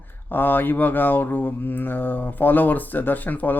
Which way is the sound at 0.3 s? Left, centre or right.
Left.